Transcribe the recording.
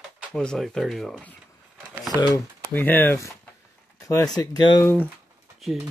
was like $30. So we have Classic Go.